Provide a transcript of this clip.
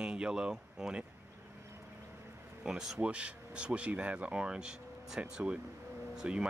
Yellow on it. On the swoosh. The swoosh even has an orange tint to it. So you might